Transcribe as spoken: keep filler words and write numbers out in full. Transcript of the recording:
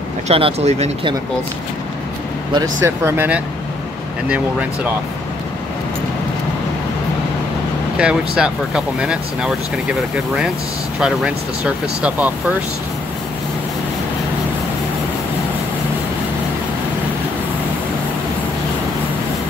I try not to leave any chemicals. Let it sit for a minute, and then we'll rinse it off. Okay, we've sat for a couple minutes, so now we're just gonna give it a good rinse. Try to rinse the surface stuff off first.